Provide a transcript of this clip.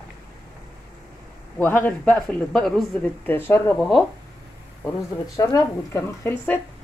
وهغرف بقى في الاطباق. الرز بتشرب اهو، الرز بتشرب ودي كمان خلصت.